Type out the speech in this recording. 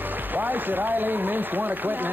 Why should Eileen Minsk want to quit now?